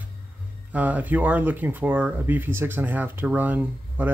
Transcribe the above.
If you are looking for a beefy 6.5 to run